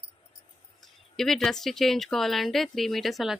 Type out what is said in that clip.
ఇవి dress stitch చేయించుకోవాలంటే 3 metres అలా.